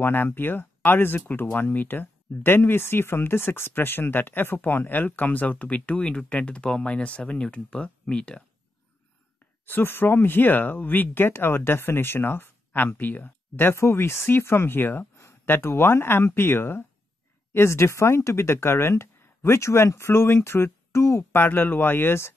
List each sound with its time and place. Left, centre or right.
0.0 s speech: left; by 8.5 s centre
9.7 s speech: left
21.3 s speech: left